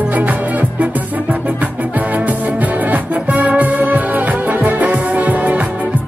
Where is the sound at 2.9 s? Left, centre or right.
Right.